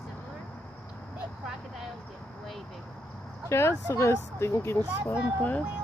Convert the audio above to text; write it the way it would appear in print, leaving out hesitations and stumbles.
Similar, but crocodiles get way bigger. Just resting in swamp, eh?